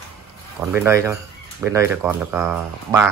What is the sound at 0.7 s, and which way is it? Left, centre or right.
Speech, centre.